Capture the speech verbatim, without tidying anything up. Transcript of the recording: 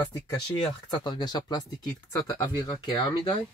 פלסטיק קשיח, קצת הרגשה פלסטיקית, קצת אווירה כהה מדי.